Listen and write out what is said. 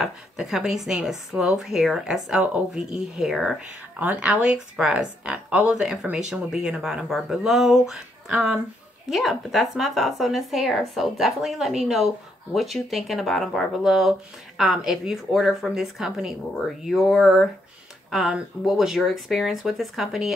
The company's name is Slove Hair, Slove Hair, on AliExpress. All of the information will be in the bottom bar below. Yeah, but that's my thoughts on this hair. So definitely let me know what you think in the bottom bar below. If you've ordered from this company, what was your experience with this company?